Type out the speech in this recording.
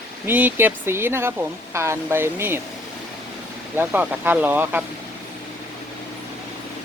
มีเก็บสีนะครับผมคานใบมีด แล้วก็กระทะล้อครับ